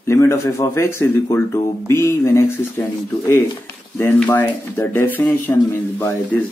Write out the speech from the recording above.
Limit of f of x is equal to b when x is tending to a. Then by the definition, means by this.